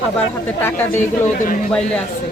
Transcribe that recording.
সবার হাতে টাকা দেয়, এগুলো ওদের মোবাইলে আছে।